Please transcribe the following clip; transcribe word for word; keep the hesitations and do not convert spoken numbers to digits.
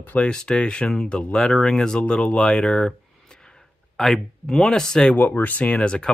PlayStation. The lettering is a little lighter. I want to say what we're seeing is a couple.